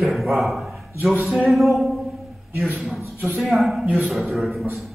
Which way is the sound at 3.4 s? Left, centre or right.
Centre.